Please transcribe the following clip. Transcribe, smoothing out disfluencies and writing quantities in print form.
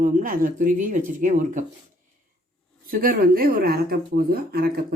அதில் துருவி வச்சுருக்கேன் 1 கப். சுகர் வந்து ஒரு அரை கப் போதும். அரை கப்.